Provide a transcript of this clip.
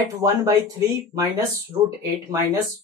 1/3 minus root 8 minus।